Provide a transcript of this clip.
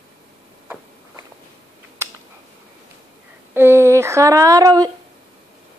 Хараров.